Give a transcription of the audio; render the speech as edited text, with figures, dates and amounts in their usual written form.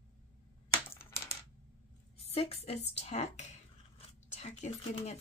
6 is Tech. Tech is getting its